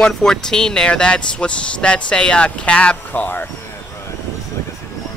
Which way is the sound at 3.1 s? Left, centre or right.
Left.